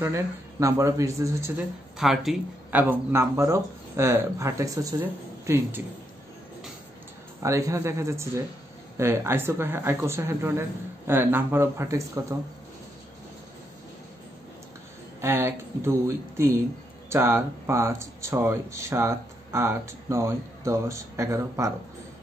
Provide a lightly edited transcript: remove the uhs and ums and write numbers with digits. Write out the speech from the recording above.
Number of edges হচ্ছে যে 30 এবং number of vertex হচ্ছে যে 20। আর এখানে দেখা যাচ্ছে যে আইকোসাহেড্রনের number of vertex কত? 1, 2, 3, 4, 5, 6, 7, 8, 9, 10, 11, 12।